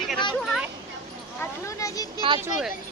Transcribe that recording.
આટલું નજીક. સાચું હે.